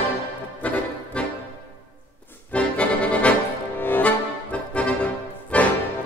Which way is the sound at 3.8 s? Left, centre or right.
Left.